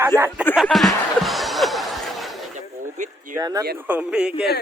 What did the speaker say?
จะปูบิด ยานัดก็มีแค่